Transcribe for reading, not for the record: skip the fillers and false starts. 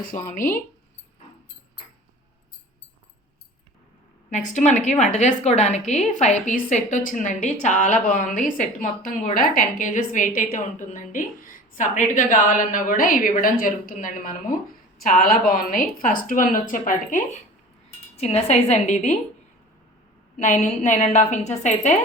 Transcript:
స్వామి. Next మనకి వంట చేసుకోవడానికి 5 పీస్ సెట్ వచ్చిందండి. చాలా బాగుంది. సెట్ మొత్తం కూడా 10 kgs wait అయితే ఉంటుందండి. సపరేట్గా కావాలన్నా కూడా ఇవి ఇవ్వడం జరుగుతుందండి మనము. చాలా బాగున్నాయి. ఫస్ట్ వన్ వచ్చేపాటికి చిన్న సైజ్ అండి ఇది. 9.5 ఇంచెస్ అయితే.